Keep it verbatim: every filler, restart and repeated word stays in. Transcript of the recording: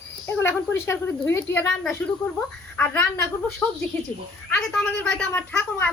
এগুলো এখন পরিষ্কার করে ধুয়ে টুয়ে রান্না শুরু করব। আর রান্না করব সবজি খিচুড়ি। আগে তো আমাদের বাড়িতে আমার ঠাকুমা।